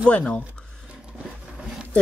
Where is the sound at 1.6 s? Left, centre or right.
Centre.